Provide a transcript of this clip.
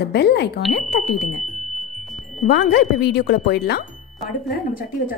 Bell ஐக்கானை தட்டிடுங்க. வாங்க இப்போ வீடியோக்குள்ளே போயிடலாம். அடுப்பில் நம்ம சட்டி வச்ச.